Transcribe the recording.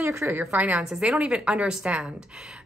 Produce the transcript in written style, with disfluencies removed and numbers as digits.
Your career, your finances. They don't even understand.